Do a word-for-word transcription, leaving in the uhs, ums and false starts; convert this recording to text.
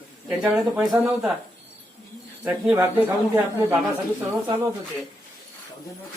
त्यांच्याकडे तर पैसा नव्हता. चटणी भाकरी खाऊन ते आपले बाबासाहेब चळवळ चालवत होते.